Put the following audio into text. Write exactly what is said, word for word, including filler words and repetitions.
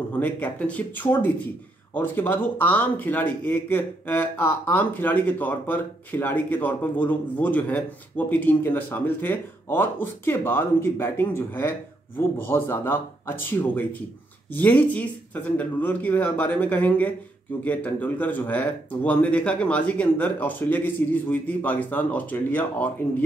उन्होंने कैप्टनशिप छोड़ दी थी और उसके बाद वो आम खिलाड़ी, एक आ, आम खिलाड़ी के तौर पर खिलाड़ी के तौर पर वो लोग वो जो है वो अपनी टीम के अंदर शामिल थे और उसके बाद उनकी बैटिंग जो है वो बहुत ज़्यादा अच्छी हो गई थी। यही चीज़ सचिन तेंदुलकर के बारे में कहेंगे, क्योंकि तेंदुलकर जो है वो हमने देखा कि माजी के अंदर ऑस्ट्रेलिया की सीरीज़ हुई थी, पाकिस्तान, ऑस्ट्रेलिया और इंडिया।